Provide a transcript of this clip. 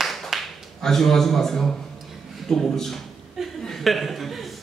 아쉬워하지 마세요. 또 모르죠.